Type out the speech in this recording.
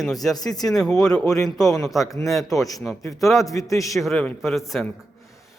Я всі ціни говорю орієнтовно так, не точно. 1,5-2 тисячі гривень перецинк.